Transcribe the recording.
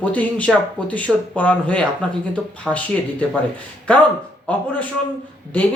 প্রতিহিংসা প্রতিশোধ পরায়ণ হয়ে আপনাকে কিন্তু ফাঁসিয়ে দিতে পারে। কারণ অপারেশন।